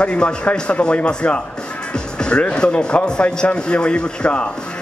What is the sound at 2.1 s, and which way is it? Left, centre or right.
Music, left.